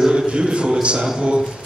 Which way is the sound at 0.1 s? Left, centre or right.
Right.